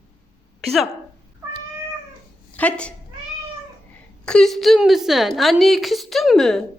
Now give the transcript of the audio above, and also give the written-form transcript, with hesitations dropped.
Piso. Hadi. Küstün mü sen? Anneye küstün mü?